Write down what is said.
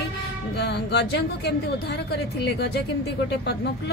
ଗଜଙ୍କୁ କେମିତି ଉଦ୍ଧାର କରିଥିଲେ, ଗଜ କେମିତି ଗୋଟେ ପଦ୍ମଫୁଲ।